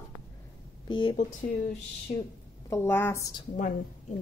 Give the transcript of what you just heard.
Be able to shoot the last one in.